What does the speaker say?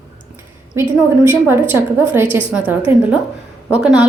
వీటిని ఒక నిమిషం పాటు చక్కగా ఫ్రై చేసుకున్న తర్వాత ఇందులో ఒక 4